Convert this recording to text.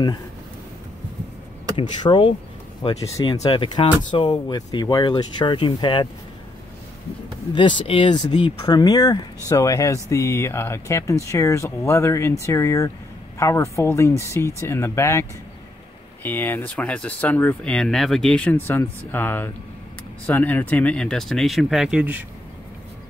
Control, let you see inside the console with the wireless charging pad. This is the Premier, so it has the captain's chairs, leather interior, power folding seats in the back, and this one has a sunroof and navigation, sun entertainment and destination package.